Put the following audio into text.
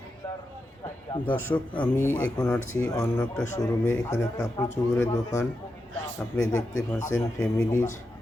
দর্শক, আমি এখন আসছি অন্য একটা শোরুমে। এখানে কাপড় চোপড়ের দোকান, আপনি দেখতে পাচ্ছেন ফ্যামিলির।